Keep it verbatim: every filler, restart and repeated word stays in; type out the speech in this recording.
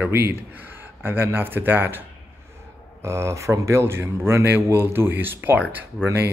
Read, and then after that, uh, from Belgium, Rene will do his part. Rene.